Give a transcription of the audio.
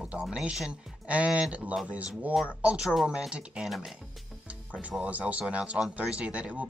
Domination, and Love is War, ultra romantic anime. Crunchyroll has also announced on Thursday that it will